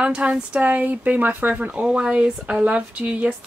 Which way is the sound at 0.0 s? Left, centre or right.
Right.